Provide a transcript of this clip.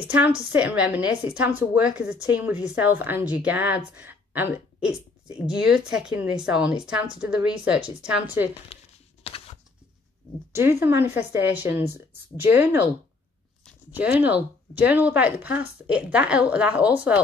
It's time to sit and reminisce. It's time to work as a team with yourself and your guides. You're taking this on. It's time to do the research. It's time to do the manifestations. Journal. Journal. Journal about the past. That also